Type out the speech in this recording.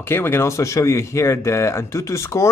Okay, we can also show you here the Antutu score.